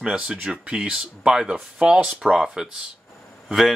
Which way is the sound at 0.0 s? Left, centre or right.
Centre.